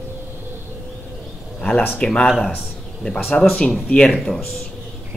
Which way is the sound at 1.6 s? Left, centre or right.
Left.